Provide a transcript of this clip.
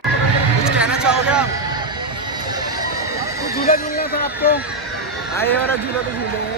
कुछ कहना चाहोगे आप? झूला झूलना था आपको? हाँ, ये वाला झूला तो झूलेंगे।